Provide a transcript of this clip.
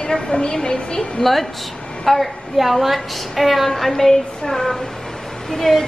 Dinner for me and Macy. Lunch? Or, yeah, lunch. And I made some heated